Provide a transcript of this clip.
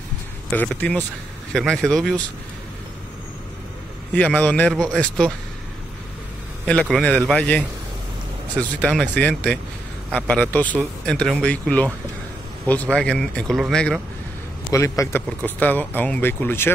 Les repetimos, Germán Gedovius y Amado Nervo, esto en la Colonia del Valle. Se suscita un accidente aparatoso entre un vehículo Volkswagen en color negro, el cual impacta por costado a un vehículo Chevrolet.